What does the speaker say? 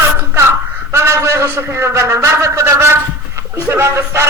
Kita. Mam nadzieję, że się filmy będą bardzo podobać i się będę starał.